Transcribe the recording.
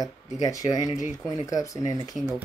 You got your energy, Queen of Cups, and then the King of